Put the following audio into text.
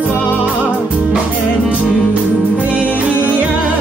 Far and to the